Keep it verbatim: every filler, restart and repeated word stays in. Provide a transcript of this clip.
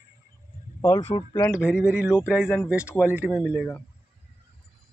All fruit plant very very low price and best quality में मिलेगा।